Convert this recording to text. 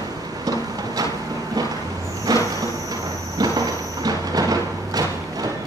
(no speech)